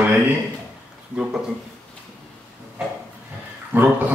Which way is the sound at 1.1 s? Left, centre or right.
Centre.